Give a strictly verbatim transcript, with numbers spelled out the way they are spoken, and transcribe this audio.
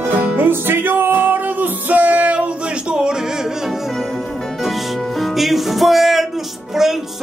Senhora do céu das dores, inferno, esperança.